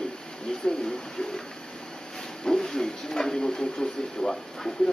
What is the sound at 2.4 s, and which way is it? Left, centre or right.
Speech, left.